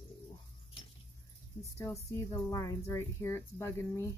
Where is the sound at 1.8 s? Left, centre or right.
Centre.